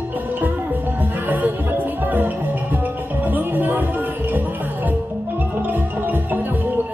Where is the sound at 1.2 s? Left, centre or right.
Right.